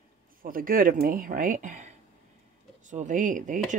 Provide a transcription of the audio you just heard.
For the good of me, right? So they